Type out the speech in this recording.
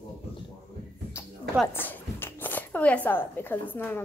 But hope you guys saw that because it's not on.